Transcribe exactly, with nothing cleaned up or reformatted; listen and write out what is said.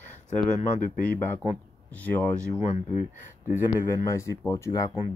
C'est l'événement de Pays-Bas contre Géorgie, vous un peu. Deuxième événement ici, Portugal contre